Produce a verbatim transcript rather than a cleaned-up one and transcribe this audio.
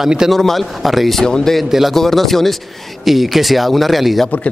Trámite normal a revisión de, de las gobernaciones y que sea una realidad porque